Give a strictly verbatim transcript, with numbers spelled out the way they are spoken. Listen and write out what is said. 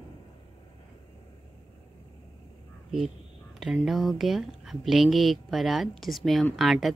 ये ठंडा हो गया। अब लेंगे एक परात जिसमें हम आटा।